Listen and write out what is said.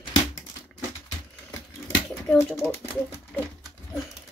이렇게 껴주고 이것도.